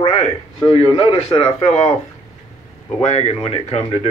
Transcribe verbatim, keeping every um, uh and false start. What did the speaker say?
Alrighty, so you'll notice that I fell off the wagon when it come to